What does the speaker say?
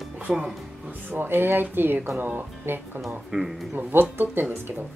そうなの。もう AI っていうこのね、この、もうボットって言うんですけど。